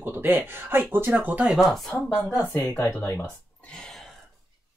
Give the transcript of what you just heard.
ことで、はい、こちら答えは3番が正解となります。